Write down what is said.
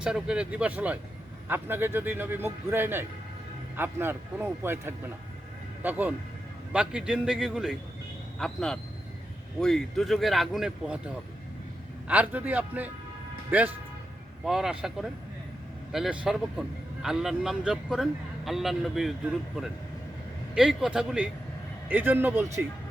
বিচারকের দিবস লয়, আপনাকে যদি নবী মুখ ঘুরাই নেয়, আপনার কোনো উপায় থাকবে না। তখন বাকি জিন্দেগিগুলি আপনার ওই দুযোগের আগুনে পোহাতে হবে। আর যদি আপনি বেস্ট পাওয়ার আশা করেন, তাহলে সর্বক্ষণ আল্লাহর নাম জপ করেন, আল্লাহর নবীর দুরূদ পড়েন। এই কথাগুলি এই জন্য বলছি।